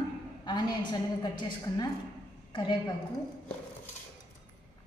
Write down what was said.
Onion సన్నగా cut చేసుకున్న కరివేపాకు.